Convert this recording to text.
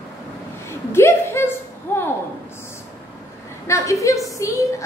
Give his horns. Now, if you've seen a